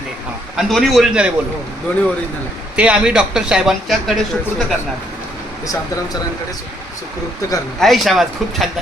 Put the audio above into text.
हां, आणि दोन्ही ओरिजिनल आहे बोल. हो, दोन्ही ओरिजिनल आहे. ते आम्ही डॉक्टर साहेबांच्याकडे सुपूर्द करणार. ते शांताराम सरांकडे सुखरूप करणार. आहे शाबास, खूप छान.